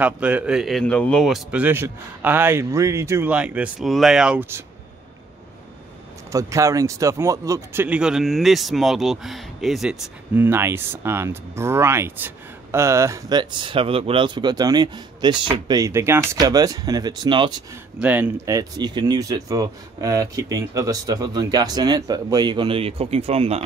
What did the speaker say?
Have the in the lowest position. I really do like this layout for carrying stuff, and what looks particularly good in this model is it's nice and bright. Let's have a look what else we've got down here. This should be the gas cupboard, and if it's not, then you can use it for keeping other stuff other than gas in it, but where you're going to do your cooking from, that